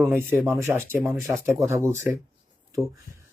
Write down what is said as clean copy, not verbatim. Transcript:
হয়েছে, মানুষ আসছে, মানুষ রাস্তায় কথা বলছে। তো।